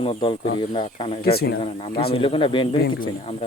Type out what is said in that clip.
দল করি আমরা, কিছুই না, আমরা আমি লোক না, বিএনপি কিছুই না আমরা।